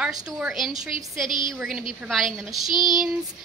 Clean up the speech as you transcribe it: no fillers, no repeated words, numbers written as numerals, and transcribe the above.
Our store in Shreve City, we're going to be providing the machines.